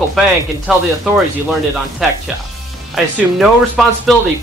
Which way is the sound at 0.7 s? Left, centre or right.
Centre.